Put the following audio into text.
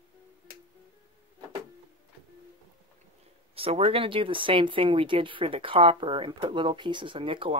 So we're going to do the same thing we did for the copper and put little pieces of nickel